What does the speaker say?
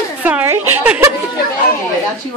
Sorry.